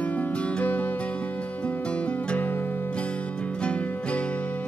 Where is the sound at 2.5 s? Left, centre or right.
Left.